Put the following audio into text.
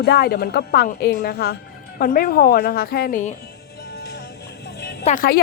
ได้เดี๋ยวมันก็ปังเองนะคะ มันไม่พอนะคะ แค่นี้ แต่ใคร